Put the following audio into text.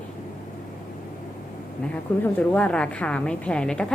นะคะ คุณผู้ชมจะรู้ว่าราคาไม่แพงนะคะ